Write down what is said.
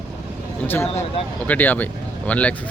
Inch 1.50, 1 lakh.